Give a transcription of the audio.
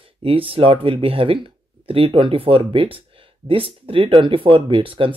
Each slot will be having 324 bits. This 324 bits